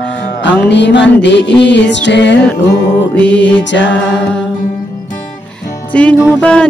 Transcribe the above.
Angni mande Israel uija. Jehovah.